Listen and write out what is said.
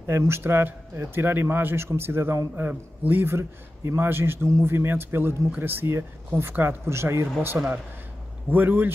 Mostrar, tirar imagens como cidadão livre, imagens de um movimento pela democracia convocado por Jair Bolsonaro. Guarulhos.